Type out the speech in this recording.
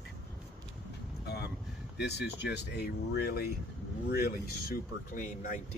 This is just a really, really super clean